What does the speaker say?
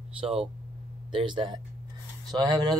So there's that. So I have another.